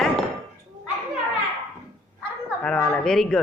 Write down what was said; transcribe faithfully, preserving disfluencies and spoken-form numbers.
பரவாயில்ல, very good.